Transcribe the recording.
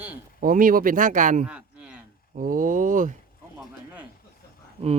โอ้มีว่าเป็นทางการ ครับแม่น โอ้ย ผมบอกไปเลย อื